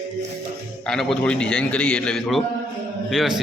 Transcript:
આના પર થોડી ડિઝાઇન કરી એટલે બી થોડું વ્યવસ્થિત.